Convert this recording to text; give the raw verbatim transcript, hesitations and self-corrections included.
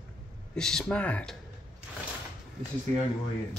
This is mad. This is the only way in.